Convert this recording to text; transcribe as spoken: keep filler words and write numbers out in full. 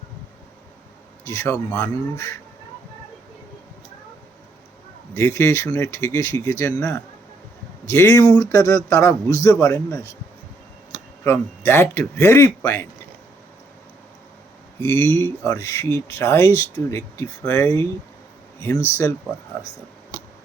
যেসব মানুষ দেখে শুনে ঠেকে শিখেছেন না, যেই মুহূর্তটা তারা বুঝতে পারেন না, from that very point he or she tries to rectify himself or herself.